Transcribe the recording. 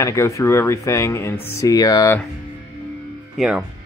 Kind of go through everything and see, you know,